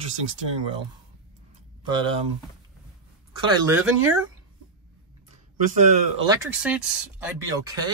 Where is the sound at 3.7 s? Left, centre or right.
Centre.